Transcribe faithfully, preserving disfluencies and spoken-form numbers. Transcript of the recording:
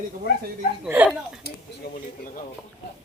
Kamuli sa'yo din ko. Kamuli talaga oh.